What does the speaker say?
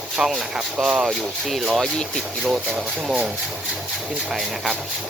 ช่องนะครับ ก็อยู่ที่ 120 กิโลต่อชั่วโมง ขึ้นไปนะครับ